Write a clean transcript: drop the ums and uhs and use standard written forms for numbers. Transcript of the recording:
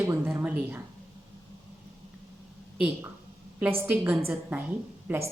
गुणधर्म लिहा. 1. प्लॅस्टिक गंजत नाही.